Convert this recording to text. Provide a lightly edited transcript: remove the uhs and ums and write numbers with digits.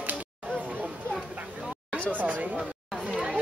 Sorry.